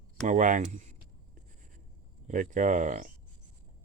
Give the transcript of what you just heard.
มาวาง แล้วก็